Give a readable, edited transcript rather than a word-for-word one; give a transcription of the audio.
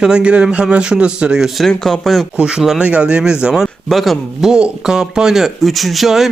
Şuradan gelelim, hemen şunu da sizlere göstereyim. Kampanya koşullarına geldiğimiz zaman bakın, bu kampanya 3. ayın.